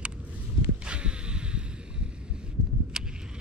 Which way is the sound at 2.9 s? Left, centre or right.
Right.